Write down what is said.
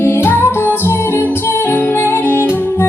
비라도 주룩주룩 내리는.